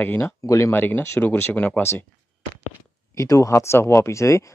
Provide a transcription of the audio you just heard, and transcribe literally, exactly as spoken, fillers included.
Thaki kena guli mari kena shuru kurise koina koa ase. Etu hadsa হোৱা পিছতে।